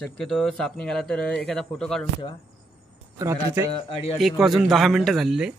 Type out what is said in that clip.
शक्यतो साप निघाला तर एखादा फोटो काढून ठेवा. रात्रीचे 1 वाजून 10 मिनटं झालेले.